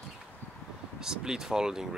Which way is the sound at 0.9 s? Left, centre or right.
Centre.